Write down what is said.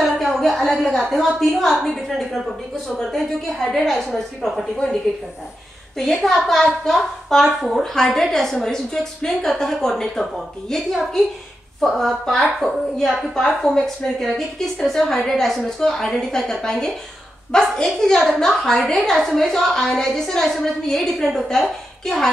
Colour क्या हो गया, अलग अलग आते हैं और तीनों अपनी different different property को शो करते हैं, जो कि हाइड्रेट आइसोमर्स की प्रॉपर्टी को इंडिकेट करता है। तो ये था आपका आज का part 4 hydrate isomers, जो एक्सप्लेन करता है कोऑर्डिनेट कंपाउंड की। ये थी आपकी ये आपकी पार्ट 4 में एक्सप्लेन करेगा कि किस तरह से हाइड्रेट आइसोमर्स को आइडेंटिफाई कर पाएंगे। बस एक ही याद रखना, हाइड्रेट आइसोमर्स और आयनाइजेशन आइसोमर्स में यही डिफरेंट होता है कि।